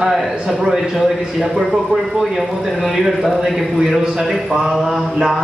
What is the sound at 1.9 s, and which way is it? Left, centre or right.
Speech, right.